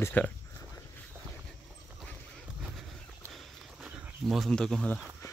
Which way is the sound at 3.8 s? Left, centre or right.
Centre.